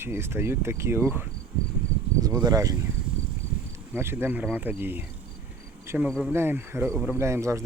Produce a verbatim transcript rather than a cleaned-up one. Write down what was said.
І стають такі, ух, збудоражені. Значить, йдемо, гармата діє. Чим обробляємо? Обробляємо завжди.